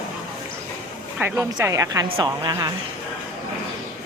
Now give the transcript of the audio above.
ขายร่วมใจอาคาร2นะคะ